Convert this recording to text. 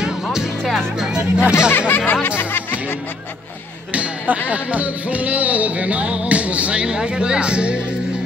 Multitasker. I look for love in all the same old places.